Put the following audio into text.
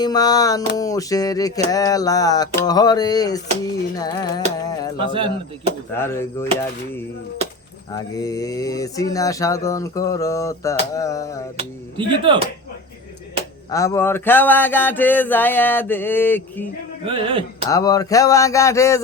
মানুষের খেলা কহরে সিনা তার গয়াগি আগে সিনা সাধন কর তারি। ঠিকই তো। আবার খাওয়া গাঠে যায়া দেখি, আবার খাওয়া গাঠে।